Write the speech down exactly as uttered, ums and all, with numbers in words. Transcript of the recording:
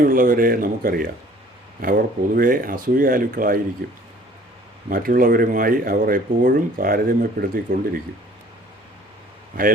ഉള്ളവരെ നമുക്കറിയാം. അവർ പൊതുവെ അസൂയാലുക്കളായിരിക്കും. മറ്റുള്ളവരുമായി അവർ എപ്പോഴും താരതമ്യപ്പെടുത്തിക്കൊണ്ടിരിക്കും. അയൽ.